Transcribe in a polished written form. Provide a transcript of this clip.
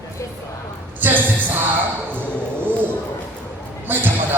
73 โอ้โห ไม่ธรรมดา